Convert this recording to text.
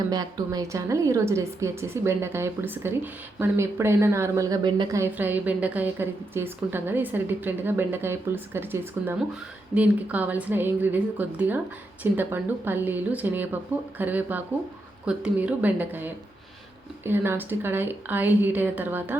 Back to my channel. ఈరోజు recipe వచ్చేసి బెండకాయ పులుసు కర్రీ. మనం ఎప్పుడైనా నార్మల్గా బెండకాయ ఫ్రై, బెండకాయ కర్రీ చేసుకుంటాం కదా, ఈసారి డిఫరెంట్గా బెండకాయ పులుసు కర్రీ చేసుకుందాము. దీనికి కావాల్సిన ఇంగ్రీడియంట్స్ కొద్దిగా చింతపండు, పల్లీలు, శనగపప్పు, కరివేపాకు, కొత్తిమీర, బెండకాయ. నాన్ స్టిక్ కడాయి ఆయిల్ హీట్ అయిన తర్వాత.